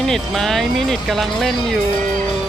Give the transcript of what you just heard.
นิตไหมมินิตกำลังเล่นอยู่